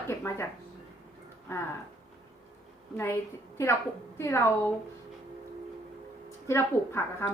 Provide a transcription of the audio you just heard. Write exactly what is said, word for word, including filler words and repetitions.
เก็บมาจาก ในที่เราที่เรา ที่เราปลูกผักอะค่ะ